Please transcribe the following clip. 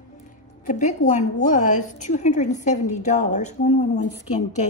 The big one was $270, 111 Skin Day.